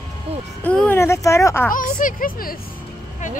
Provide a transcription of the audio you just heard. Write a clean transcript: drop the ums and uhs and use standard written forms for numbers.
Ooh, another photo op. Oh, it's like Christmas.